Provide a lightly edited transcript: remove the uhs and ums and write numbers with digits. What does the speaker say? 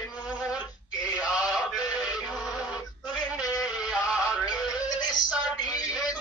नूर के आबे नूर ने आके साडी।